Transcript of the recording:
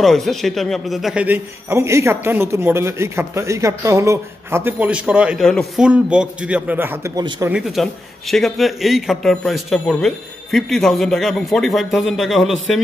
হয়েছে সেটা আমি আপনাদের দেখাই দিই। এবং এই খাটটা নতুন মডেলের এই খাটটা হলো হাতে পলিশ করা, এটা হলো ফুল বক্স। যদি আপনারা হাতে পলিশ করা নিতে চান সেক্ষেত্রে এই খাটটার প্রাইসটা পড়বে 50,000 টাকা এবং 45,000 টাকা হলো সেমি।